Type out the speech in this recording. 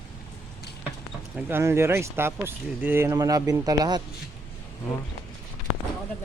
Nag-only rice tapos hindi naman nabenta lahat. Oh.